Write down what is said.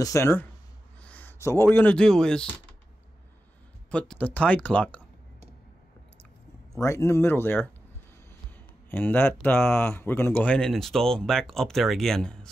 The center. So what we're going to do is put the Tideclock right in the middle there, and that we're going to go ahead and install back up there again.